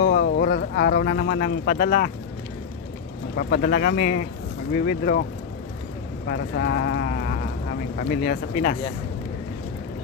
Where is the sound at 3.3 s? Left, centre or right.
Left.